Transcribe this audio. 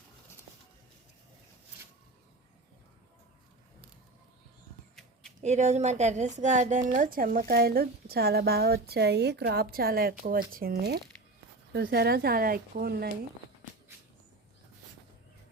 ఈరోజు మా టెర్రస్ గార్డెన్లో చెమ్మకాయలు చాలా బాగా వచ్చాయి. క్రాప్ చాలా ఎక్కువ వచ్చింది. చూసారా, చాలా ఎక్కువ ఉన్నాయి.